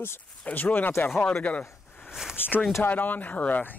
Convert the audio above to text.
It's really not that hard. I got a string tied on, or a